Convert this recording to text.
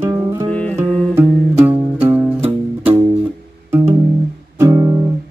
Mon frère.